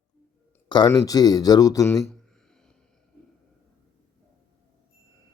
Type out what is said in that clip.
కానించి జరుగుతుంది.